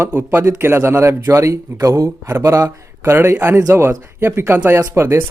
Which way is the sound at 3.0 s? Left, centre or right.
Right.